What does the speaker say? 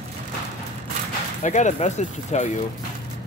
I got a message to tell you.